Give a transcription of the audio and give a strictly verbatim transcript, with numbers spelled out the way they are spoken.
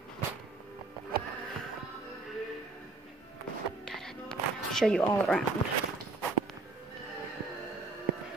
Show you all around.